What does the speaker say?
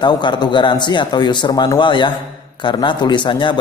Tahu kartu garansi atau user manual ya, karena tulisannya.